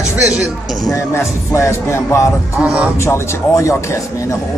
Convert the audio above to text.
Vision. Grandmaster Flash, Bambaataa, Kool Herc, Charlie Chan, all y'all cats, man. The whole